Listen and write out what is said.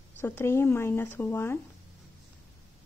So 3 minus 1.